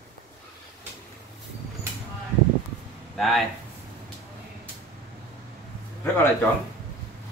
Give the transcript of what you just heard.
Đây, rất là chuẩn.